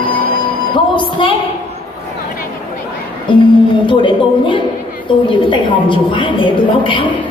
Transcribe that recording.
Who's next? Thôi để tôi nhé. Tôi giữ tay hòm chìa khóa để tôi báo cáo.